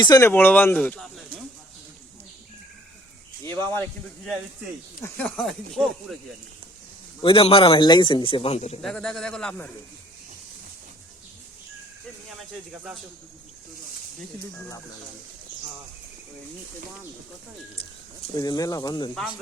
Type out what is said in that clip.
পিছনে বড় বান্দর। এবার আমার কিন্তু ঘিরে দিচ্ছে। ও পুরো ঘিরে দিচ্ছে। ওই দা মারামারি লাগিয়েছে নিচে বান্দর। দেখো দেখো দেখো, লাফ মারবে। ওই যে মেলা বান্দর।